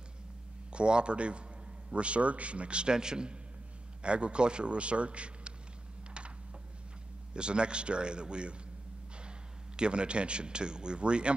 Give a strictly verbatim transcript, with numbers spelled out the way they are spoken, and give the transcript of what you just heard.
Cooperative research and extension, agricultural research, is the next area that we have given attention to. We've re